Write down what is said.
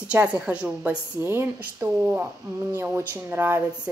Сейчас я хожу в бассейн, что мне очень нравится.